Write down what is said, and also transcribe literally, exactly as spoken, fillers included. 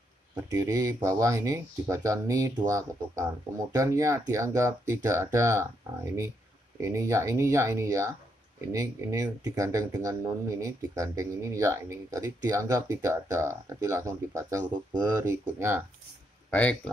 Berdiri bawah ini dibaca ni dua ketukan. Kemudian ya dianggap tidak ada. Nah, ini ini ya, ini ya, ini ya. Ini ini digandeng dengan nun, ini digandeng ini ya, ini. Jadi dianggap tidak ada. Jadi langsung dibaca huruf berikutnya. Baik.